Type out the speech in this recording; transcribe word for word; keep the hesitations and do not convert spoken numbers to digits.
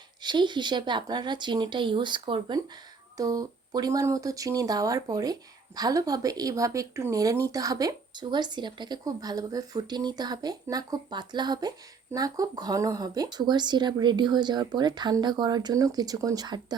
সেই হিসেবে আপনারা চিনিটা ইউজ করবেন। তো পরিমাণ মতো চিনি দেওয়ার পরে ভালোভাবে এইভাবে একটু নেড়ে নিতে হবে। সুগার সিরাপটাকে খুব ভালোভাবে ফুটিয়ে নিতে হবে, না খুব পাতলা হবে না খুব ঘন হবে। Sugar syrup ready হয়ে যাওয়ার পরে ঠান্ডা করার জন্য কিছুক্ষণ ছাড়তে।